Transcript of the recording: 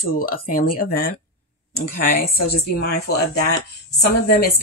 To a family event. Okay, so just be mindful of that. Some of them is